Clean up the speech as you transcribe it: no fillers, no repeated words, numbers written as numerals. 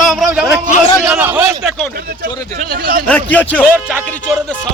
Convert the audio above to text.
কি হচ্ছিল? সাহস দেখুন চোরেদের। কি হচ্ছিল? চোর চাকরি চোরেদের।